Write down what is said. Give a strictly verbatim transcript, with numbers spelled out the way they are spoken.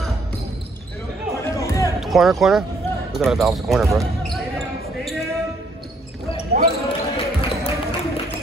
Corner, corner. We gotta get the opposite corner, bro.